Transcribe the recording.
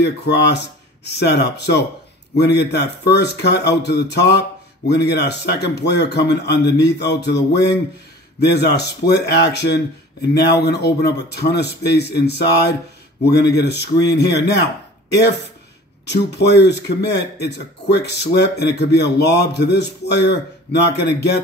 Across setup. So we're going to get that first cut out to the top. We're going to get our second player coming underneath out to the wing. There's our split action. And now we're going to open up a ton of space inside. We're going to get a screen here. Now, if two players commit, it's a quick slip, and it could be a lob to this player. Not going to get